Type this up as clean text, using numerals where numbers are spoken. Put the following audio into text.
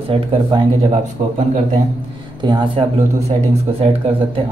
Set कर पाएंगे। जब आप इसको ओपन करते हैं तो यहाँ से आप ब्लूटूथ सेटिंग्स को सेट कर सकते हैं।